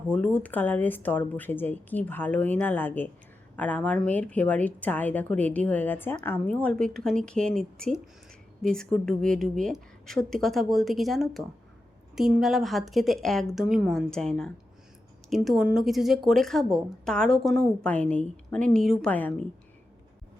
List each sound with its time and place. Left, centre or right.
0.1 s a woman's voice: centre